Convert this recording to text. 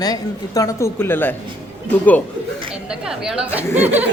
ഇത്തവണ തൂക്കില്ലല്ലേ? തൂക്കോ? എന്തൊക്കെ അറിയണം.